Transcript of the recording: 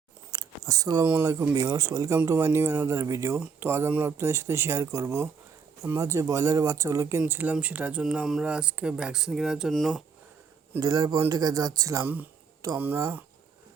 আসসালামু আলাইকুম viewers, welcome to my new another video. তো আজ আমরা আপনাদের সাথে শেয়ার করব, আমরা যে ব্রয়লারের বাচ্চাগুলো কিনছিলাম সেটার জন্য আমরা আজকে ভ্যাকসিন কেনার জন্য ডিলার পয়েন্টের কাছে যাচ্ছিলাম। তো আমরা